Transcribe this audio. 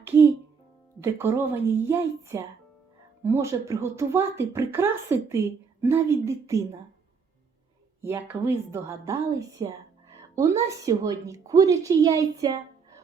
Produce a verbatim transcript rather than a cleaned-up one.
Такі декоровані яйця може приготувати, прикрасити навіть дитина. Як ви здогадалися, у нас сьогодні курячі яйця.